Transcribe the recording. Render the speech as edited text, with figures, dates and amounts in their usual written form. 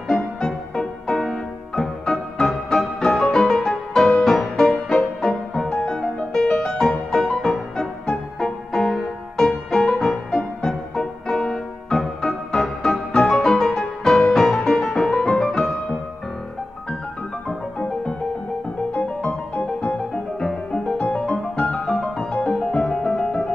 (no speech)